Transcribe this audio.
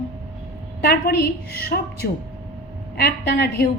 তারপরেই সব চুপ, একটানা ঢেউ।